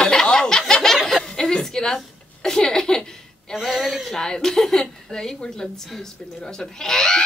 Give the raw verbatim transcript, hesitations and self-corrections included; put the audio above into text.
Alt! Jeg husker at jeg var veldig klein. Jeg gikk bort til en skuespiller og var sånn.